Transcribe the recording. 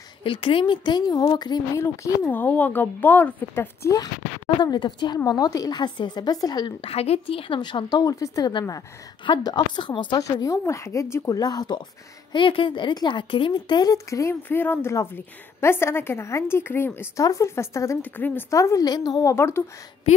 الكريم التاني وهو كريم ميلوكين، وهو جبار في التفتيح، استخدم لتفتيح المناطق الحساسة، بس الحاجات دي إحنا مش هنطول في استخدامها، حد أقصى 15 يوم والحاجات دي كلها هتقف. هي كانت قالت لي على الكريم التالت كريم Fair and Lovely، بس أنا كان عندي كريم ستارفل فاستخدمت كريم ستارفل لأن هو برضو.